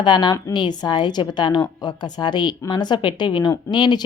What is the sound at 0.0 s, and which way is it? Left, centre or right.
A woman's voice, left.